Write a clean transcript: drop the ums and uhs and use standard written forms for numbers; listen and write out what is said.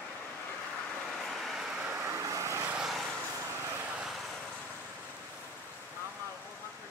(no speech)